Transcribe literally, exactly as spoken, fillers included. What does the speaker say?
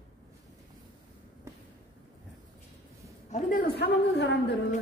다른 데서 사 먹는 사람들은.